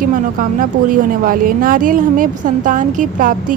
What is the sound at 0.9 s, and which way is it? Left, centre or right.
A woman's voice, right.